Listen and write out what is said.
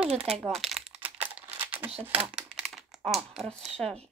Tego. Muszę to, o, rozszerzyć.